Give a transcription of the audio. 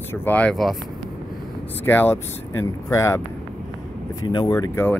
Survive off scallops and crab if you know where to go.